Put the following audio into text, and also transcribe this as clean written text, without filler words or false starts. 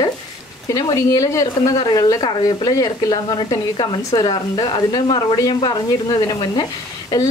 പിന്നെ മുരിങ്ങയില ചേർക്കുന്ന കറികളിൽ കറിവേപ്പില ചേർക്കില്ല എന്ന് പറഞ്ഞിട്ട് എനിക്ക് കമൻസ് വരാറുണ്ട്. അതിന് മറുപടി ഞാൻ പറഞ്ഞിരുന്നു ഇതിന് മുന്നേ.